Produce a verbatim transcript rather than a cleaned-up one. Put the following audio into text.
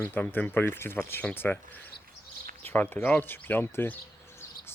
Tamtym Polifcie dwa tysiące czwarty rok, czy piąty.